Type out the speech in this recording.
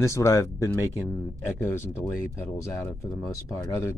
This is what I've been making echoes and delay pedals out of for the most part, other